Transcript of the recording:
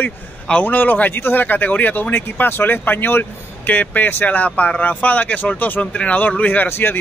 A uno de los gallitos de la categoría, todo un equipazo, el Español, que pese a la parrafada que soltó su entrenador Luis García,